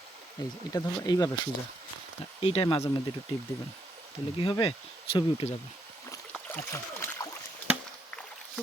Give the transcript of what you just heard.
এই যে এটা ধরো এইভাবে সোজা, আর এইটাই মাঝে মধ্যে একটু টিপ দিবেন, তাহলে কি হবে, ছবি উঠে যাবে। আচ্ছা।